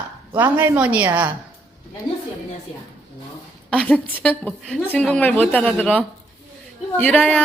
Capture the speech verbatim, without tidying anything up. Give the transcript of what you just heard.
왕할머니야. 야, 녀석이야, 녀석이야. 아, 진짜 뭐, 중국말 못 알아들어. 유라야.